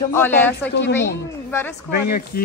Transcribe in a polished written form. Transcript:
Olha, essa aqui vem em várias cores. Vem aqui.